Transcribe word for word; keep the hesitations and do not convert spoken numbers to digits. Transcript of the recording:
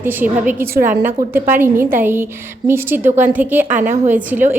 সেভাবে কিছু রান্না করতে পারিনি, তাই মিষ্টির দোকান থেকে আনা হয়েছিল।